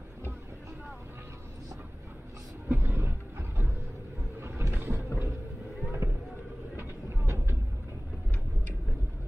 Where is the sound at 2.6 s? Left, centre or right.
Right.